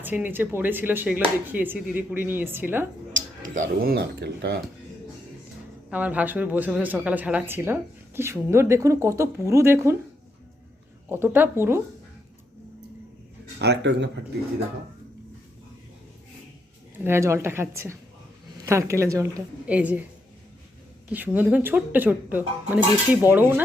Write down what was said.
গাছের নিচে পড়েছিল সেগুলো দেখিয়েছি, দিদি কুড়ি নিয়ে এসেছিল। দারুণ নারকেলটা। আমার ভাসুর বসে বসে সকালে ছাড়াচ্ছিল। কি সুন্দর দেখুন, কত পুরু দেখুন, কতটা পুরু। আর একটা ওখানে ফাটিয়েছি দেখো। হ্যাঁ, জলটা খাচ্ছে, নারকেলের জলটা। এই যে কি সুন্দর দেখুন, ছোট্ট ছোট্ট, মানে বেশি বড়ও না।